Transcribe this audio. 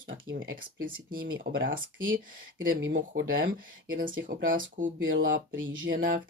S nějakými explicitními obrázky, kde mimochodem jeden z těch obrázků byla prý žena,